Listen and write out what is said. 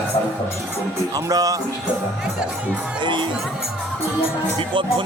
আমরা এই বিপদ।